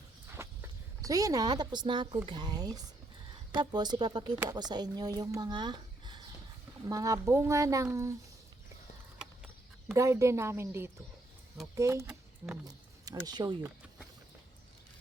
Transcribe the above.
So, yun na. Tapos na ako, guys. Tapos, ipapakita ko sa inyo yung mga bunga ng garden namin dito. Okay? I'll show you.